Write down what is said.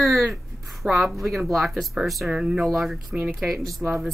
You're probably going to block this person or no longer communicate and just love this.